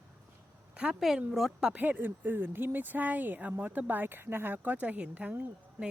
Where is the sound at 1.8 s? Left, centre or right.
Right.